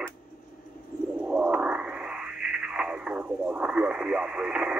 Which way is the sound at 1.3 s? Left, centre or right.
Right.